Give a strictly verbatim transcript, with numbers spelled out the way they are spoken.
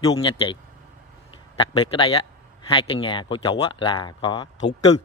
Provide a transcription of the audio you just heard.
Vuông nha anh chị. Đặc biệt ở đây á, hai căn nhà của chủ á, là có thổ cư.